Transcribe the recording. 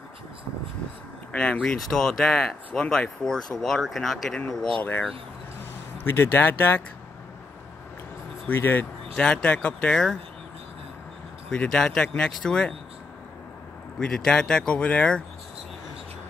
And then we installed that 1x4 so water cannot get in the wall there. We did that deck. We did that deck up there. We did that deck next to it. We did that deck over there.